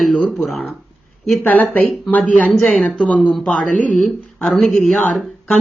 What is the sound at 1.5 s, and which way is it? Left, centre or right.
Speech, left.